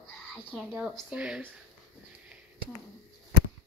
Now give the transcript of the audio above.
I can't go upstairs.